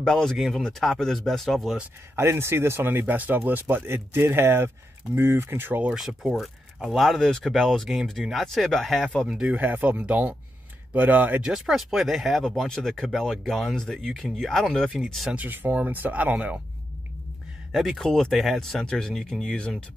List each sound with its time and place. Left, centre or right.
0.0 s speech: centre
2.1 s speech: right
5.9 s speech: centre
9.4 s speech: right
11.4 s speech: centre
15.3 s speech: right
17.7 s speech: centre
18.3 s speech: centre